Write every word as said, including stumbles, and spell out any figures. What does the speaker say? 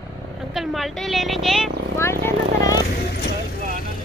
Uncle माल्टे लेने गए, माल्टे नजर आए।